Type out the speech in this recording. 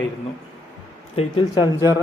Title challenger.